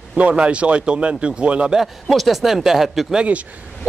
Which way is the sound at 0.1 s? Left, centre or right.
Right.